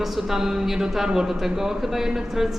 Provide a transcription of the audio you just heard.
Prostu tam nie dotarło do tego. Chyba jednak tradycja.